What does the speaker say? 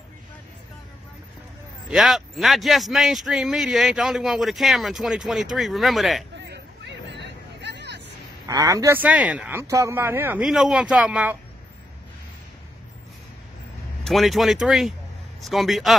Yep, not just mainstream media ain't the only one with a camera in 2023. Remember that. I'm just saying, I'm talking about him. He know who I'm talking about. 2023, it's going to be us.